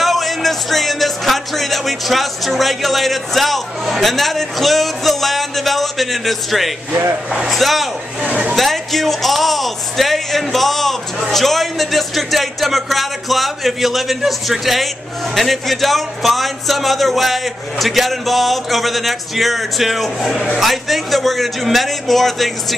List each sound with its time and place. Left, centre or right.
0.0 s a man's voice: centre
8.2 s a woman's voice: right
8.5 s a man's voice: centre